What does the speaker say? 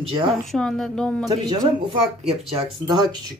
Tamam, şu anda donmadığı için. Tabii canım, ufak yapacaksın, daha küçük.